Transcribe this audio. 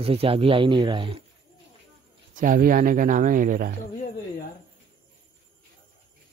से चाबी आ ही नहीं रहा है, चाबी आने का नाम ही नहीं ले रहा है। यार।